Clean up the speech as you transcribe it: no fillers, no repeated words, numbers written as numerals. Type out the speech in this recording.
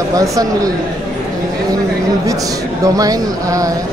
Person will in which domain.